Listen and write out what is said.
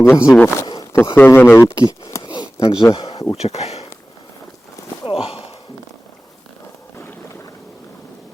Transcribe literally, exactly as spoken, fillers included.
Od razu, bo to chronione łódki. Także uciekaj. O.